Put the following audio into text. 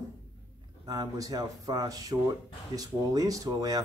was how far short this wall is to allow